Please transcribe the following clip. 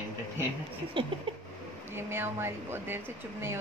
ये म्याऊं हमारी बहुत देर से चुप नहीं।